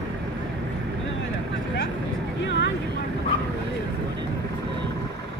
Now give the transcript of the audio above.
Io anche guardo.